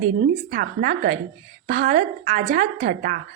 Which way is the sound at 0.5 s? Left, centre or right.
Right.